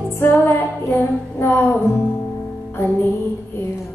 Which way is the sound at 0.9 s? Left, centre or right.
Left.